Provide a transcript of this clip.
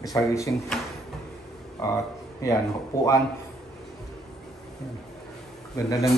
Sagising. At yan, upuan. Ganda ng